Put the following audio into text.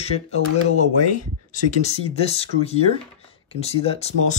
Push it a little away so you can see this screw here. You can see that small